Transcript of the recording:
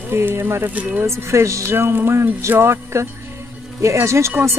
Que é maravilhoso, feijão, mandioca. E a gente consegue.